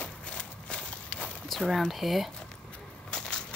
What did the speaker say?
It's around here.